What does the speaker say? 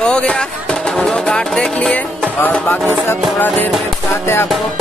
हो गया, हम लोग घाट देख लिए और बाकी सब थोड़ा देर में दिखाते हैं आपको।